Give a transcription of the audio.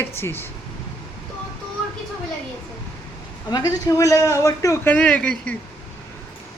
দেখছিস? তো তোর কি ছবি লাগিয়েছে? আমার কাছে ছবি লাগা, আমার তো ওখানে রেখেছি।